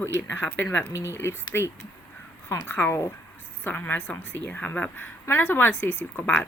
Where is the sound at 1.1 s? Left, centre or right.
Left.